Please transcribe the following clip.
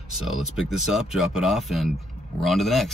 So let's pick this up, drop it off, and we're on to the next.